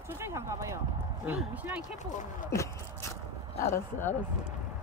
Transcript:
저쪽에 한번 가봐요. 이거 우리 신랑이 캠프가 없는 거 같아. 알았어, 알았어.